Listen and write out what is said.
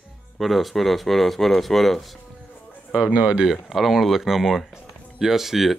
What else? What else? What else? What else? What else? I have no idea. I don't want to look no more. Y'all see it.